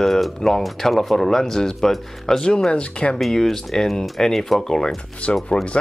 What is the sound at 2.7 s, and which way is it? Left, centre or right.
Speech, left.